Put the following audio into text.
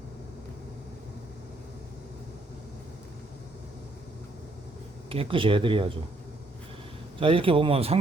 깨끗이 해드려야죠. 자, 이렇게 보면.